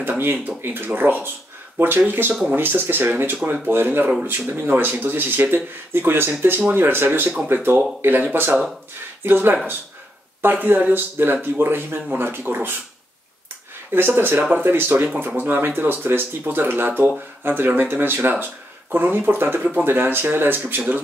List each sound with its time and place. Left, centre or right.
0.0 s a sound: right
0.6 s speech: right
13.9 s speech: right